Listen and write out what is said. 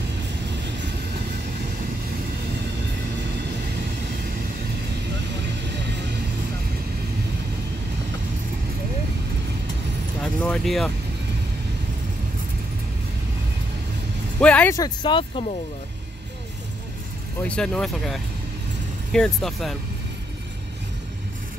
I have no idea. Wait, I just heard south come over. Oh, he said north, okay. Hearing stuff then.